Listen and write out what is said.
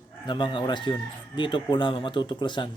Na mga orasyon. Dito po lamang matutuklasan.